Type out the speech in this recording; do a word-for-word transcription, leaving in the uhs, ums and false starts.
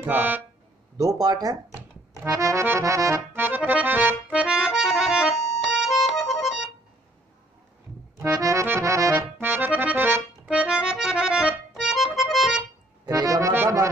धा, दो पार्ट है। रे गा मा धा मा।